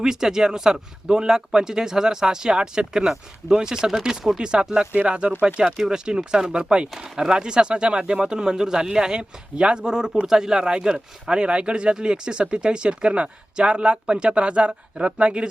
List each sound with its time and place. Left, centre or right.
0.0 s speech: centre